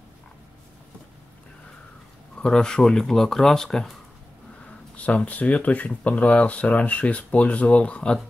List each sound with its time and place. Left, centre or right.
2.3 s speech: centre
4.9 s speech: centre